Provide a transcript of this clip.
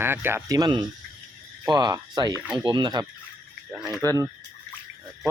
หากาบที่มัน พอใส่ของผมนะครับ ก็ให้เพิ่น